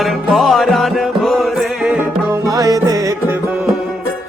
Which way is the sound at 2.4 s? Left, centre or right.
Right.